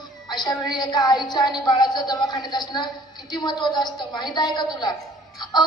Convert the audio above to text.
अशा वेळी एका आईचं आणि बाळाचं दवाखान्यात असणं किती महत्वाचं असतं, माहित आहे का तुला?